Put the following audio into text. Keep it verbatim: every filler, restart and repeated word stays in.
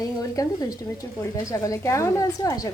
Welcome to দুষ্টু মিষ্টুর পরিবার। সকলে কেমন আছো? আশা।